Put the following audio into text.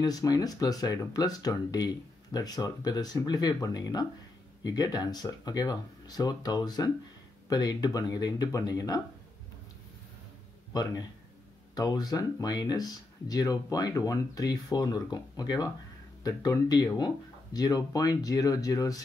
Minus minus plus ஆகிடும், plus 20. That's all. இப்போ இதை சிம்பிளிஃபை பண்ணிங்கன்னா you get answer. ஓகேவா? ஸோ 1000. இப்போ இதை இன்ட்டு பண்ணுங்கள். இதை இன்ட்டு பண்ணிங்கன்னா பாருங்கள், 1000 மைனஸ் 0.134னு இருக்கும். ஓகேவா? இந்த 20யவும் 0.006.